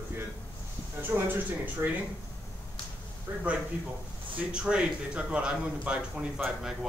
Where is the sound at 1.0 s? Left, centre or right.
Right.